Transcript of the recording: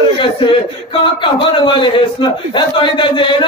گژھِ ہے، کانٛہہ کفن ولہِ ہیس نہٕ۔ ہے، تۄہہِ دَزے نا۔